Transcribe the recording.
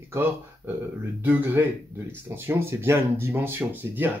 D'accord ? Le degré de l'extension, c'est bien une dimension, c'est dire à